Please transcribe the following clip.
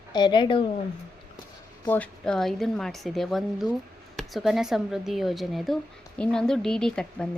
ಎರಡು ಪೋಸ್ಟ್ ಇದನ್ನು ಮಾಡಿಸಿದೆ. ಒಂದು ಸುಕನ್ಯಾ ಸಮೃದ್ಧಿ ಯೋಜನೆದು, ಇನ್ನೊಂದು DD cut ಬಂದೆ.